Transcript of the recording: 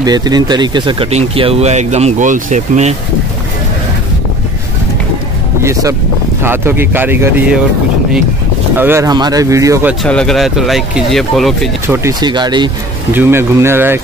बेहतरीन तरीके से कटिंग किया हुआ है, एकदम गोल शेप में। ये सब हाथों की कारीगरी है और कुछ नहीं। अगर हमारे वीडियो को अच्छा लग रहा है तो लाइक कीजिए, फॉलो कीजिए। छोटी सी गाड़ी जू में घूमने लायक।